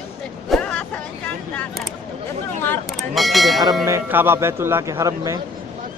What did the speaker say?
मस्जिद हरम में, काबा बैतुल्लाह के हरम में।